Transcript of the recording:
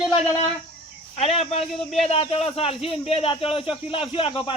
કેટલા જણા? અરે પણ કીધું બે દાંતેડો ચાલશે ને બે દાંતેડો ચોકથી લાવશું આગળ.